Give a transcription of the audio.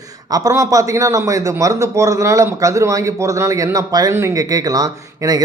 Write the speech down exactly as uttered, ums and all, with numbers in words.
அப்புறமா பார்த்தீங்கன்னா நம்ம இது மருந்து போடுறதுனால, நம்ம கதிர் வாங்கி போடுறதுனால என்ன பயன்னு நீங்கள் கேட்கலாம். ஏன்னா.